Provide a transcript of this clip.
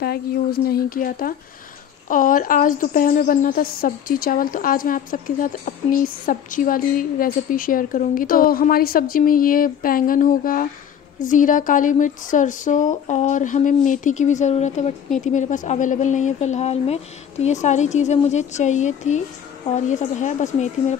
Pack use नहीं किया था। और आज दोपहर में बनना था सब्जी चावल, तो आज मैं आप सबके साथ अपनी सब्जी वाली रेसिपी शेयर करूंगी। तो हमारी सब्जी में ये बैंगन होगा, ज़ीरा, काली मिर्च, सरसों और हमें मेथी की भी ज़रूरत है, बट मेथी मेरे पास अवेलेबल नहीं है फ़िलहाल में। तो ये सारी चीज़ें मुझे चाहिए थी और ये सब है, बस मेथी मेरे।